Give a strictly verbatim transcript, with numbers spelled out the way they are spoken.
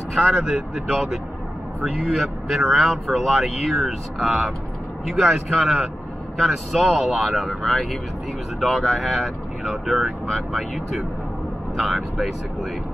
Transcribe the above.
Kind of the, the dog that, for you have been around for a lot of years, um, you guys kind of kind of saw a lot of him, right? He was he was the dog I had, you know, during my, my YouTube times, basically.